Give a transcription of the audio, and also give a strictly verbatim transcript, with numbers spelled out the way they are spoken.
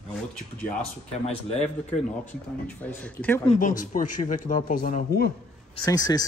É um outro tipo de aço que é mais leve do que o inox, então a gente faz isso aqui. Tem algum banco esportivo aí que dá pra usar na rua? Sem ser esse.